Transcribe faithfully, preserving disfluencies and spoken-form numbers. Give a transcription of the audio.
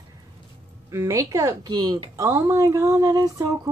Makeup Geek. Oh my god, that is so cool.